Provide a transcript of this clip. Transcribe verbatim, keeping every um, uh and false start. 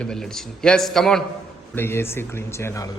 ബെല്ലടിച്ചു. Yes, come on. ഇവിടെ A C clean ചെയ്യാൻ ആളുകൾ.